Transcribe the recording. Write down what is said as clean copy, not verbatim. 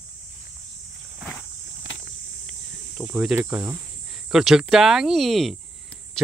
또 보여드릴까요? 그걸 적당히.